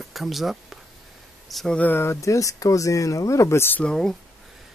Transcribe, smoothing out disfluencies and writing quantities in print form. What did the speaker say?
Comes up. So the disc goes in a little bit slow.